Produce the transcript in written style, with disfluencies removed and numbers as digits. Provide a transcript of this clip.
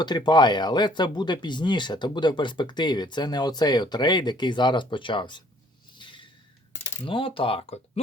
Потріпає, але це буде пізніше, це буде в перспективі. Це не оцей от рейд, який зараз почався. Ну, так от.